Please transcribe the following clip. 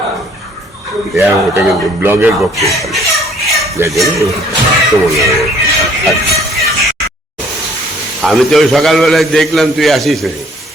ওটা কিন্তু ব্লগের পক্ষে ভালো, যার জন্য সুমন। আমি তো সকালবেলায় দেখলাম তুই আসিস নাই।